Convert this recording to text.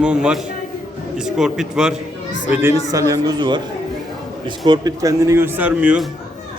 Var, iskorpit var ve deniz salyangozu var. İskorpit kendini göstermiyor.